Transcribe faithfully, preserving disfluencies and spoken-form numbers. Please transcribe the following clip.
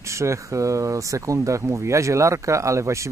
Trzech sekundach mówi ja zielarka, ale właściwie